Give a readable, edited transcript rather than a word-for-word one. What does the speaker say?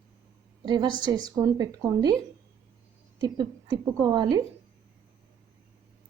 Reverse చేసుకొని పెట్టుకోండి. తిప్పుకోవాలి.